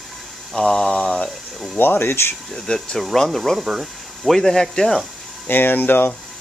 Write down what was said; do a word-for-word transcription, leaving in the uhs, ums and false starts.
uh, wattage that to run the Rotoverter way the heck down. And uh,